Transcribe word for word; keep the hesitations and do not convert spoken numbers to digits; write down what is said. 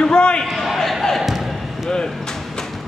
You're right. Good.